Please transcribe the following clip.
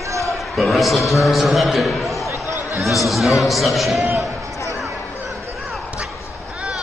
But wrestling tournaments are hectic, and this is no exception.